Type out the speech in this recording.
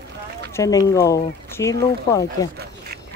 Cho nên ngồi chỉ lúc bỏ kìa.